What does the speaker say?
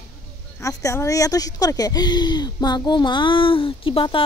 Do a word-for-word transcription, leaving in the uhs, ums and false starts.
আস্তে আল্লাহ, এত শীত করে কে? মা গো মা, কি বাতাস।